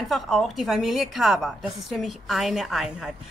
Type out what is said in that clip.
Einfach auch die Familie Kawa. Das ist für mich eine Einheit.